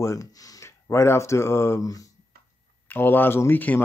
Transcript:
But right after All Eyez on Me came